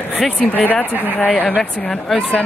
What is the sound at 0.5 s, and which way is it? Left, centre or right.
Speech, left.